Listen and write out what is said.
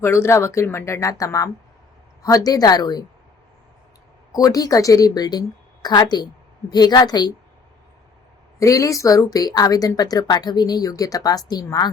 વડોદરા વકીલ મંડળના તમામ હોદ્દેદારોએ કોઠી કચેરી બિલ્ડિંગ ખાતે ભેગા થઈ રેલી સ્વરૂપે આવેદનપત્ર પાઠવીને યોગ્ય તપાસની માંગ.